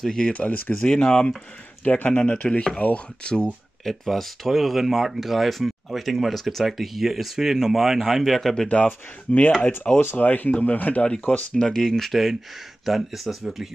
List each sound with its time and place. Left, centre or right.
0.0 s speech: centre
0.3 s speech: left
0.8 s speech: left
2.4 s speech: centre
2.8 s speech: left
3.8 s speech: centre
8.6 s speech: left
11.2 s speech: left
12.1 s speech: centre